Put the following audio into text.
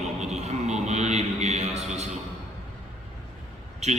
모두 한 몸을 이루게 하소서.